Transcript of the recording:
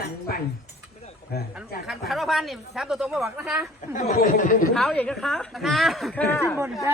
ไป คันว่าพันนี่สามตัวตรงมาบอกนะคะ เอาอีกนะคะ นะคะ ขึ้นบน